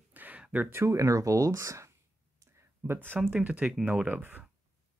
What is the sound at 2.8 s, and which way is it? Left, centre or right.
Speech, right.